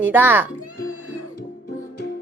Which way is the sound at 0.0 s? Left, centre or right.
Centre.